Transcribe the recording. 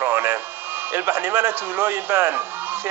Roone. Ilbaxnimana tuulooyin baan.